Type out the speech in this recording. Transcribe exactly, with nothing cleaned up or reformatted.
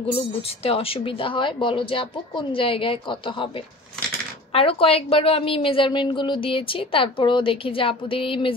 গুলো বুঝতে অসুবিধা হয়, বলো যে আপু কোন জায়গায় কত হবে। আরও কয়েকবারও আমি মেজারমেন্টগুলো দিয়েছি, তারপরেও দেখি যে আপুদের এই।